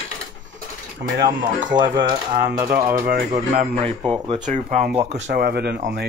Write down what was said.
I mean, I'm not clever and I don't have a very good memory, but the £2 block is so evident on these.